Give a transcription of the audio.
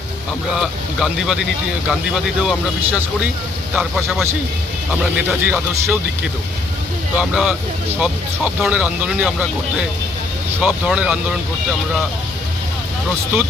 আমরা গান্ধীবাদী নীতি, গান্ধীবাদীতেও আমরা বিশ্বাস করি, তার পাশাপাশি আমরা নেতাজির আদর্শেও দীক্ষিত। তো আমরা সব ধরনের আন্দোলনই আমরা করতে, সব ধরনের আন্দোলন করতে আমরা প্রস্তুত।